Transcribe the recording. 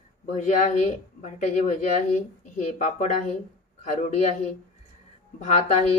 भजे आहे, बटाट्याचे भजे आहे, हे पापड आहे, खारोडी आहे, भात आहे.